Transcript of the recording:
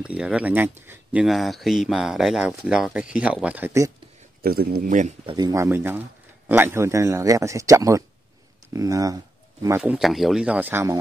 Thì rất là nhanh. Nhưng khi mà đấy là do cái khí hậu và thời tiết từ từng vùng miền, bởi vì ngoài mình nó lạnh hơn cho nên là ghép nó sẽ chậm hơn. Mà cũng chẳng hiểu lý do sao mà.